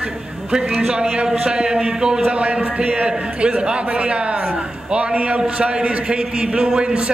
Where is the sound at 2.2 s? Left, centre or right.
Right.